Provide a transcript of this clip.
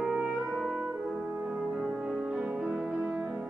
(no speech)